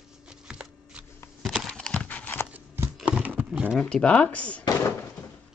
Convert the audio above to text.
There's our empty box.